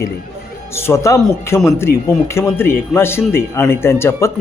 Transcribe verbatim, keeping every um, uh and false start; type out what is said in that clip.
केले. स्वतः मुख्यमंत्री, उपमुख्यमंत्री एकनाथ शिंदे आणि त्यांच्या पत्नी.